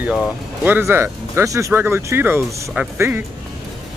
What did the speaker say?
Y'all. What is that? That's just regular Cheetos, I think.